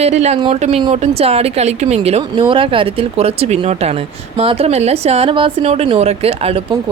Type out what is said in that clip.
പേരിൽ അങ്ങോട്ടും ഇങ്ങോട്ടും ചാടി കളിക്കുമെങ്കിലും നൂറ കാര്യത്തിൽ കുറച്ച് പിന്നോട്ടാണ്. മാത്രമല്ല ഷാനവാസിനോട് നൂറക്ക് അടുപ്പം.